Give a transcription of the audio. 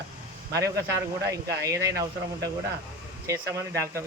మరి ఒకసారి కూడా ఇంకా ఏదైనా అవసరం ఉంటే కూడా చేస్తామని డాక్టర్.